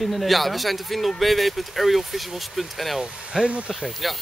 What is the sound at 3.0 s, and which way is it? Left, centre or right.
Speech, centre.